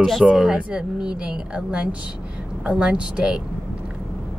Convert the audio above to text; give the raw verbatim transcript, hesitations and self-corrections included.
Sorry. Jesse has a meeting, a lunch, a lunch date.